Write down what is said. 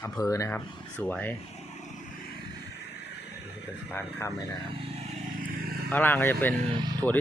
อำเภอนะครับ สวย นี่เป็นสะพานข้ามแม่น้ำข้างล่างก็จะเป็นทัวริ